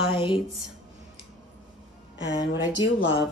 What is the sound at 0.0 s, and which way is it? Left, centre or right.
Speech, left.